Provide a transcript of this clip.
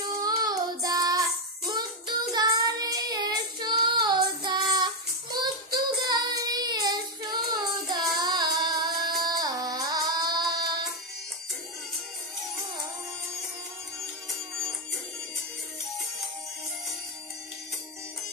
Yashoda, ముద్దుగారే Yashoda, ముద్దుగారే Yashoda.